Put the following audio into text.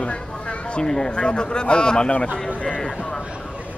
信号、青が真ん中になっちゃった。